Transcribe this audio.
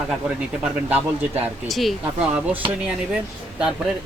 টাকা করে নিতে পারবেন, ডাবল যেটা আর কি। আপনারা অবশ্যই নিয়ে নেবেন। তারপরে।